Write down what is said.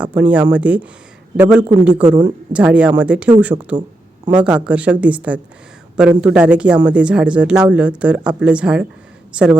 आपण यामध्ये डबल कुंडी करून झाड यामध्ये ठेवू शकतो, मग आकर्षक दिसतात. परंतु डायरेक्ट यामध्ये झाड जर लावलं तर आपलं झाड सर्व.